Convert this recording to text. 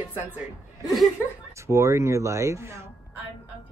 It's censored. Swore in your life? No, I'm.